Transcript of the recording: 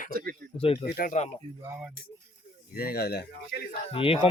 ఇదే కాదులే. ఏ.